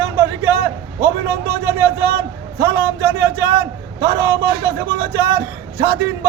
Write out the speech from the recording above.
ইউনিয়নবাসীকে অভিনন্দন জানিয়েছেন, সালাম জানিয়েছেন। তারা আমার কাছে বলেছেন স্বাধীন।